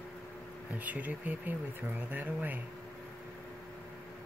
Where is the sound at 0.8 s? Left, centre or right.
Right.